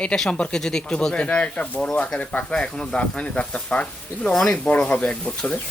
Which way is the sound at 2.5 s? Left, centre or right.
Centre.